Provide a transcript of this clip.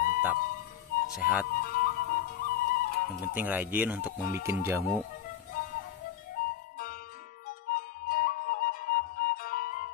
Mantap, sehat. Yang penting rajin untuk membuat jamu.